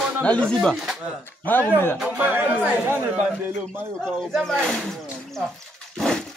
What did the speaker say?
Na liziba. Maya komela.